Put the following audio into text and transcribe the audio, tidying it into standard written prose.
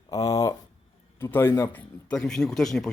A tutaj na takim silniku też nie.